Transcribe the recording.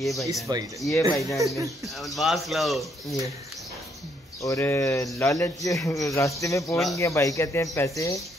ये भाई इस भाई ने। ये भाईजान ने। मास्क लाओ। ये और लालच रास्ते में पहुंच गया। भाई कहते हैं पैसे।